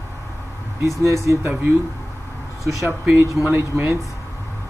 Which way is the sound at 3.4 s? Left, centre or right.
Right.